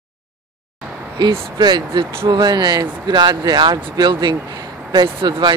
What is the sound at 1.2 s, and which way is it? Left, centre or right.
Speech, right.